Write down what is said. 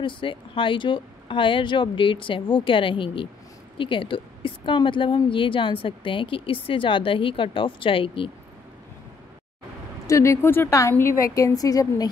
इससे हायर जो अपडेट्स हैं वो क्या रहेंगी। ठीक है, तो इसका मतलब हम ये जान सकते हैं कि इससे ज़्यादा ही कट ऑफ जाएगी। तो देखो, जो टाइमली वैकेंसी जब नहीं